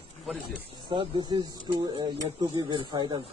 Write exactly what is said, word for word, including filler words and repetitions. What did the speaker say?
What is it? Sir, this is to uh, yet to be verified.